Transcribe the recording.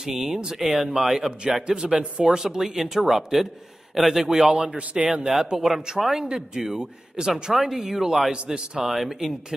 Routines and my objectives have been forcibly interrupted, and I think we all understand that. But what I'm trying to do is I'm trying to utilize this time in